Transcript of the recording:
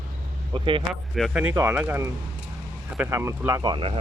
โอเคครับ เดี๋ยวแค่นี้ก่อนแล้วกัน ไปทำธุระก่อนนะฮะ